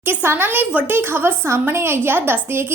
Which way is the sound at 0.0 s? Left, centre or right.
Right.